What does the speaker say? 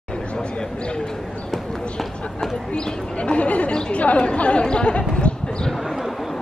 Claro.